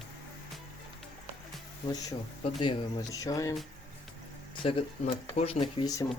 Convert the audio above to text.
Ну що, подивимось, чаєм. Це на кожних 8.